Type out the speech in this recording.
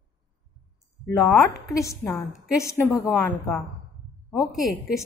Lord Krishna, Krishna भगवान का। Okay, Krishna.